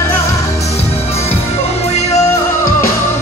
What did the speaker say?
Como yo.